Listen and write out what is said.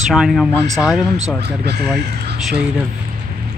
Shining on one side of them, so I've got to get the right shade of